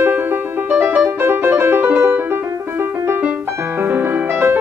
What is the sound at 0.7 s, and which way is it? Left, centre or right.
Music, right.